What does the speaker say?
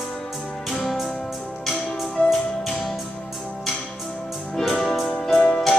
(no speech)